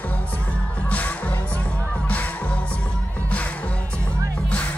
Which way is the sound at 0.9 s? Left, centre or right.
Left.